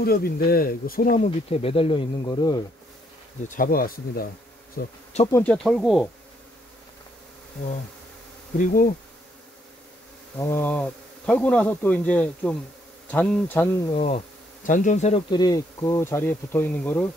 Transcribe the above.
무렵인데 그 소나무 밑에 매달려 있는 거를 이제 잡아왔습니다. 그래서 첫 번째 털고, 그리고 털고 나서 또 이제 좀 잔존 세력들이 그 자리에 붙어 있는 거를.